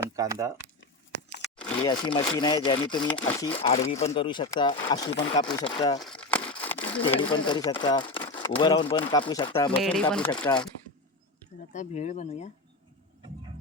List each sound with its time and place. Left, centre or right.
0.2 s speech: centre
1.4 s crunch: centre
1.7 s speech: centre
6.0 s crumpling: centre
6.7 s a sound: centre
7.2 s speech: centre
9.8 s speech: centre
11.7 s speech: left